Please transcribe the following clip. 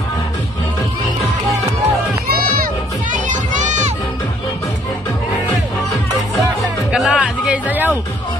Kana, sige, sayaw.